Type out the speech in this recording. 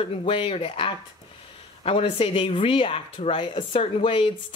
Way, or they act, I want to say they react, right, a certain way. It's